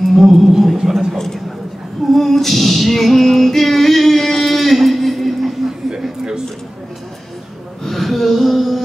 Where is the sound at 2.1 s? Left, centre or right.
Centre.